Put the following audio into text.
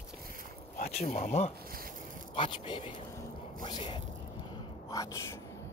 Watch it, mama. Watch, baby. Where's he at? Watch.